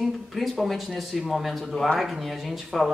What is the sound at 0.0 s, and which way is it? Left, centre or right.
Speech, centre.